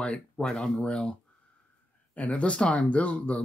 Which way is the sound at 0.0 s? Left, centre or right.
Centre.